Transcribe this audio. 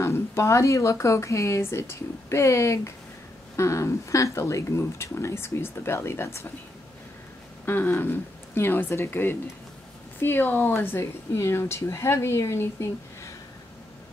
Body look okay? Is it too big? The leg moved when I squeezed the belly. That's funny. You know, is it a good feel? Is it, you know, too heavy or anything?